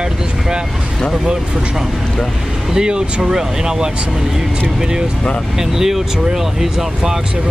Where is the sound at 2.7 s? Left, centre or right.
Right.